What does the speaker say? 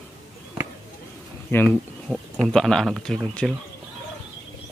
Yang untuk anak-anak kecil-kecil.